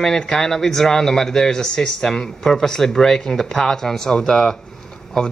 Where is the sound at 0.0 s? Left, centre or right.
Centre.